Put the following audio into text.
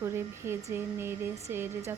করে ভেজে নেড়ে চেড়ে।